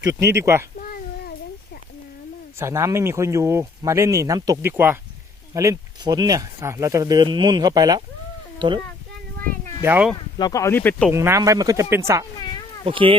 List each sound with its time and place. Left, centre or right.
0.0 s speech: centre
0.8 s a sound: left
2.6 s speech: centre
9.8 s speech: centre
10.3 s speech: centre
11.1 s speech: centre
12.8 s speech: right